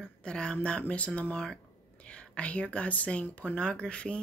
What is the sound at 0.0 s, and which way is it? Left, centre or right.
Speech, centre.